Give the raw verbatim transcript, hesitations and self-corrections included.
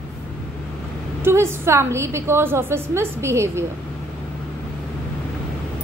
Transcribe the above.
To his family because of his misbehavior.